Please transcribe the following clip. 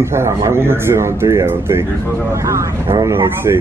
Nah, mine wasn't on 3, I don't think. Yours wasn't on 3? I don't know, let's see.